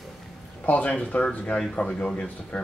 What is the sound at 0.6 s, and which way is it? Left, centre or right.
Speech, left.